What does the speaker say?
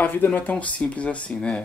A vida não é tão simples assim, né?